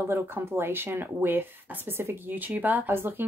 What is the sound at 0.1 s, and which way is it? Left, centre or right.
Speech, right.